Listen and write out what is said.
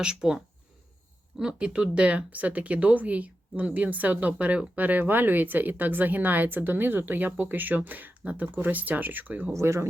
Кашпо. Ну, і тут, де все-таки довгий, він все одно перевалюється і так загинається донизу, то я поки що на таку розтяжечку його вирівнюю.